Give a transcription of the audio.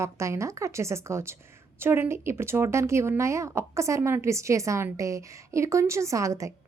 చాక్తో అయినా కట్ చేసేసుకోవచ్చు. చూడండి, ఇప్పుడు చూడడానికి ఇవి ఉన్నాయా? ఒక్కసారి మనం ట్విస్ట్ చేసామంటే ఇవి కొంచెం సాగుతాయి.